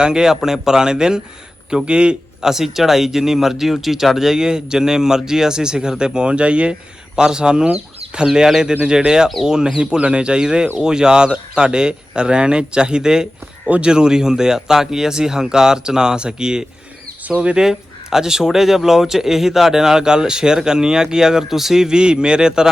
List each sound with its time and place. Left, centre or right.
0.0 s a man's voice: centre
2.5 s speech: centre; by 6.7 s right
7.2 s speech: centre
8.3 s speech: centre
8.9 s speech: centre
17.3 s speech: right
17.6 s speech: centre
21.8 s speech: centre